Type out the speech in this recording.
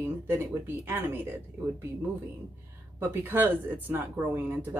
Then it would be animated, it would be moving. But because it's not growing and developing,